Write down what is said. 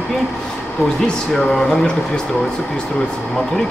То здесь надо немножко перестроиться в моторике.